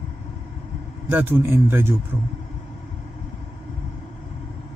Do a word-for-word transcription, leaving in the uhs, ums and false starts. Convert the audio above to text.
ده TuneIn Radio Pro.